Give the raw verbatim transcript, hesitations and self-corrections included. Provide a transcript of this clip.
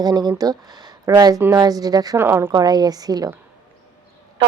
এখানে কিন্তু noise reduction on করাই ছিল।